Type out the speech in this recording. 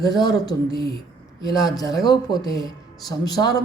దిగజారుతుంది. ఇలా జరగకపోతే సంసారం.